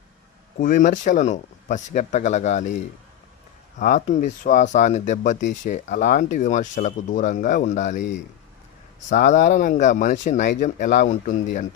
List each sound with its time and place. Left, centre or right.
0.6 s speech: left
9.0 s speech: left